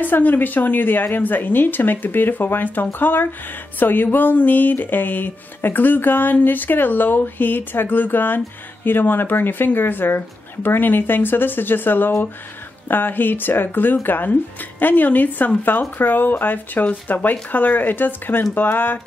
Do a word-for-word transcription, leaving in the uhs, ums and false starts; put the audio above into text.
So I'm going to be showing you the items that you need to make the beautiful rhinestone collar. So you will need a, a glue gun. You just get a low heat a glue gun. You don't want to burn your fingers or burn anything. So this is just a low uh, heat uh, glue gun. And you'll need some Velcro. I've chose the white color. It does come in black.